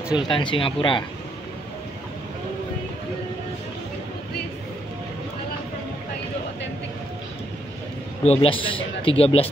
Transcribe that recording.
Sultan Singapura. 12 13.